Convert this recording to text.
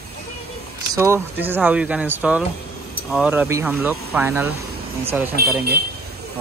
So this is how you can install. और अभी हम लोग फाइनल इंस्टॉलेशन करेंगे।